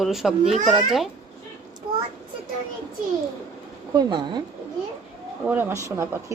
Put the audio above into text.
গরু সব দিয়ে করা যায়। কই মা? ওরে আমার সোনা পাখি।